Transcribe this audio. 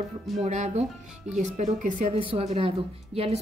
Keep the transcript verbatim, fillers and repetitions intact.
Morado y espero que sea de su agrado. Ya les